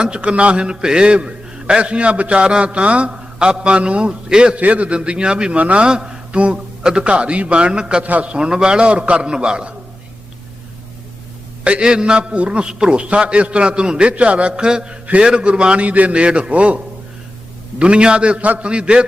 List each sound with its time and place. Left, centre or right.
0.0 s a man's voice: right
4.5 s a man's voice: right
5.5 s a man's voice: right
5.8 s a man's voice: centre
8.0 s a man's voice: right
11.8 s a man's voice: right